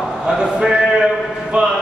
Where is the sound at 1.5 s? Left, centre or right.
Right.